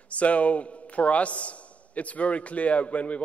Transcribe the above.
So for us, it's very clear when we